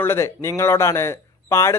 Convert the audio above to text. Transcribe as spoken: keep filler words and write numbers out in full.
ഉള്ളത് നിങ്ങളോടാണ്. പാട്.